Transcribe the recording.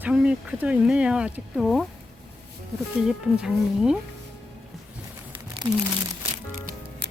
장미 그저 있네요. 아직도 이렇게 예쁜 장미.